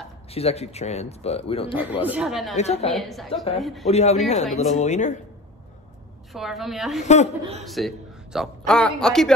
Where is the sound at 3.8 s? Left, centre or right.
Left.